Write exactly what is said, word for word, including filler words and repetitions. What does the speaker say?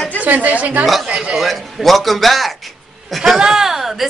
Transition Well, Conversation. welcome back. Hello, this.